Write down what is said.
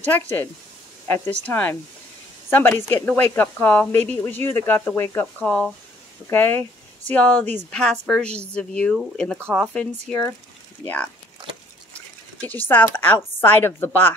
Protected at this time. Somebody's getting the wake-up call. Maybe it was you that got the wake-up call. Okay? See all of these past versions of you in the coffins here? Yeah. Get yourself outside of the box.